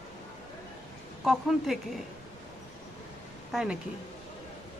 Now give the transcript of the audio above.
কখন থেকে? তাই নাকি?